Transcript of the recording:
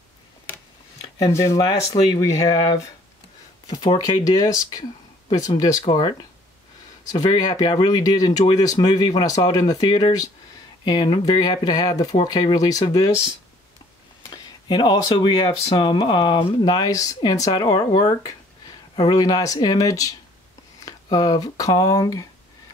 And then lastly, we have the 4K disc with some disc art. So very happy. I really did enjoy this movie when I saw it in the theaters, and very happy to have the 4K release of this. And also we have some nice inside artwork, a really nice image of Kong.